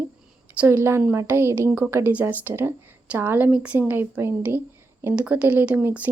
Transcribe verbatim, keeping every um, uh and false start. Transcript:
So ఇలా అనమాట. ఇది ఇంకొక డిజాస్టర్. చాలా మిక్సింగ్ అయిపోయింది, ఎందుకో తెలియదు మిక్సింగ్.